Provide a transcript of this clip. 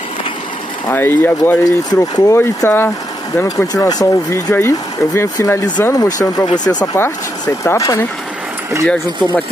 Aí agora ele trocou e tá dando continuação ao vídeo aí. Eu venho finalizando, mostrando pra você essa parte, essa etapa, né? Ele já juntou material.